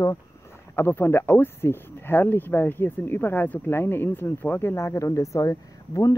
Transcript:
Aber von der Aussicht herrlich, weil hier sind überall so kleine Inseln vorgelagert und es soll wunderschön.